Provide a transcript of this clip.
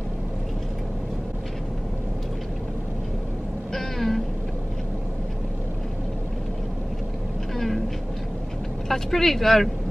That's pretty good.